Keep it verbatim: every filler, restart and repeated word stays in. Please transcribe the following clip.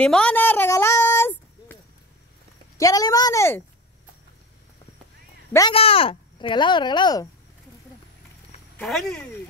Limones regalados. ¿Quiere limones? Venga. Regalado, regalado.